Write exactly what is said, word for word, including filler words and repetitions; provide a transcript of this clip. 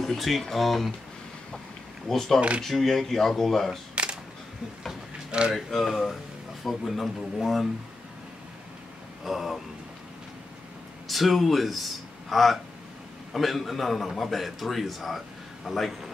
Critique. Um, we'll start with you, Yankee. I'll go last. All right. Uh, I fuck with number one. Um, two is hot. I mean, no, no, no. My bad. Three is hot. I like.